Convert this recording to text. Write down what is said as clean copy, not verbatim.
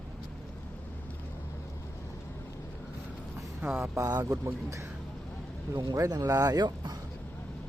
Ah, pagod mag long ride, ang layo.